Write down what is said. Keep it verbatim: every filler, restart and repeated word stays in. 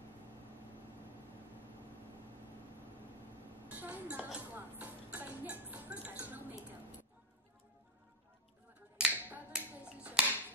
Shine Loud Gloss by N Y X Professional Makeup. Other places.